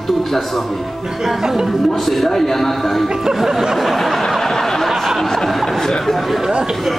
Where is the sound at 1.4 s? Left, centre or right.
Centre.